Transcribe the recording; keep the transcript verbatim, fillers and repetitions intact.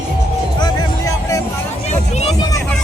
હવે ફેમિલી, આપણે પારસને ચકડોળમાં.